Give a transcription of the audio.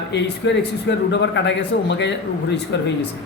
A square x square root over কাটা গেছে, omega উপরে স্কোয়ার হয়ে গেছে।